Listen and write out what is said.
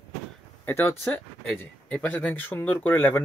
এটা হচ্ছে এই যে এই পাশে দেখেন কি সুন্দর করে ল্যাভেন্ডার।